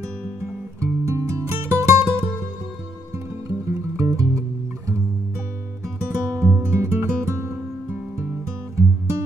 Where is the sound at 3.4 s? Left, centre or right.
Right.